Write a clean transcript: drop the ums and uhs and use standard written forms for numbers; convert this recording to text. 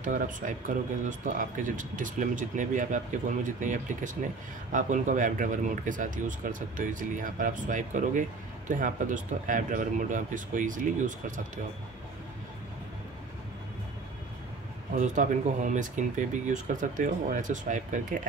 तो अगर आप स्वाइप करोगे दोस्तों, आपके डिस्प्ले में जितने भी ऐप, आपके फ़ोन में जितने भी एप्लीकेशन है, आप उनको app driver mode के साथ यूज़ कर सकते हो इजीली। यहाँ पर आप स्वाइप करोगे तो यहाँ पर दोस्तों app driver mode आप इसको ईजिली यूज़ कर सकते हो आप। और दोस्तों आप इनको होम स्क्रीन पे भी यूज़ कर सकते हो और ऐसे स्वाइप करके।